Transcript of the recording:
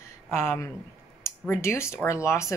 Reduced or loss of